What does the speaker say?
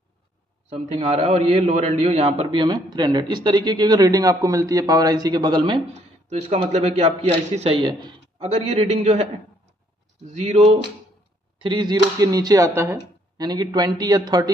Something आ रहा है, और ये लोअर LDO यहाँ पर भी हमें 300। इस तरीके की अगर रीडिंग आपको मिलती है पावर आईसी के बगल में तो इसका मतलब है कि आपकी आईसी सही है। अगर ये रीडिंग जो है 030 के नीचे आता है, यानी कि 20 या 30।